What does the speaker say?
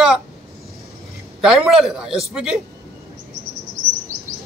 Time కూడా లేదా ఎస్పీకి?